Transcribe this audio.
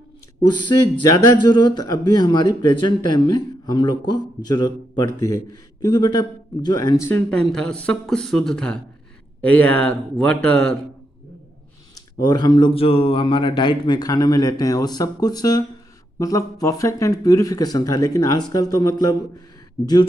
उससे ज़्यादा ज़रूरत अभी हमारी प्रेजेंट टाइम में हम लोग को ज़रूरत पड़ती है, क्योंकि बेटा जो एंशिएंट टाइम था सब कुछ शुद्ध था, एयर, वाटर और हम लोग जो हमारा डाइट में खाने में लेते हैं वो सब कुछ मतलब perfect and purification था। लेकिन आजकल तो मतलब ड्यू